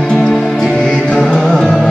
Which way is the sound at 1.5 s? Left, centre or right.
Centre.